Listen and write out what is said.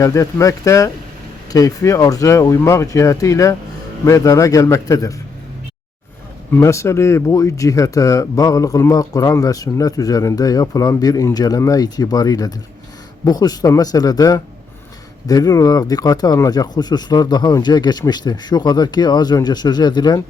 Elde etmek de keyfi arzuya uymak cihetiyle meydana gelmektedir. Meseleyi bu üç cihete bağlı kılmak Kur'an ve sünnet üzerinde yapılan bir inceleme itibarıyledir. Bu hususta meselede delil olarak dikkate alınacak hususlar daha önce geçmişti. Şu kadar ki az önce sözü edilen.